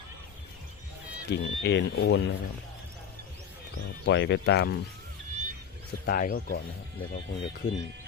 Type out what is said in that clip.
กิ่งเอ็นโอนนะครับ ก็ปล่อยไปตาม สไตล์เขาก่อนนะครับเดี๋ยวเขาคงจะขึ้น